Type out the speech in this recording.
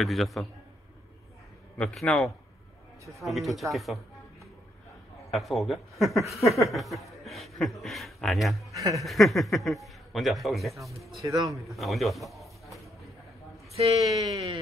늦었어. 너 키나오 여기 도착했어. 약속 어겨? 아니야. 언제 왔어 근데? 죄송합니다. 아, 언제 왔어?